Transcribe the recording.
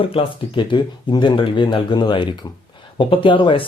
Class ticket Indian railway നൽകുന്നതായിരിക്കും. 36 വയസ്സ്.